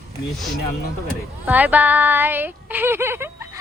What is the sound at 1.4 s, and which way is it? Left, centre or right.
Speech, centre.